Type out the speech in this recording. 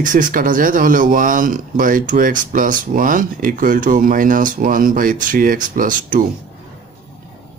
X x কাটা যায়, তাহলে 1 by 2x plus 1 equal to minus 1 by 3x plus 2।